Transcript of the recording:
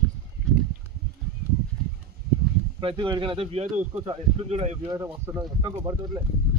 ప్రతి ఒక్కరికైనా వ్యూ అయితే చూసుకోవచ్చు. ఎట్లుంది చూడ, వ్యూ అయితే వస్తున్నది మొత్తం కొబ్బరి తోటలే.